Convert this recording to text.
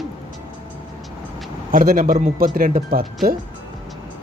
അടുത്ത നമ്പർ 3210.